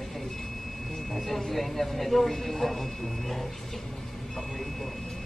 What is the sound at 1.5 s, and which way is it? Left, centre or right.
Speech, centre.